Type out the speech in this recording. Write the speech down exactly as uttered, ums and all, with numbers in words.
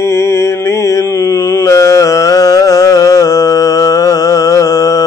الله.